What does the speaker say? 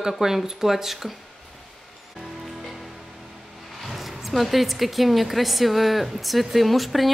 Какое-нибудь платьишко. Смотрите, какие мне красивые цветы муж принес.